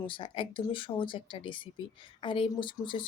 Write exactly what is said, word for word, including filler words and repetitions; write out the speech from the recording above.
সমোসা একদমই সহজ একটা রেসিপি। আর এই মুচমুচে।